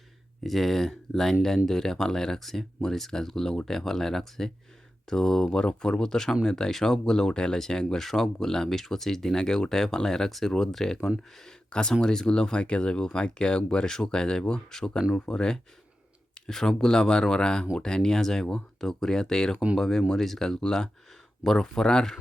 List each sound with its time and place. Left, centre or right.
0.4 s speech: centre
11.7 s speech: left